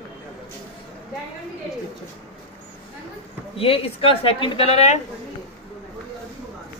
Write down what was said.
ये इसका second colour है।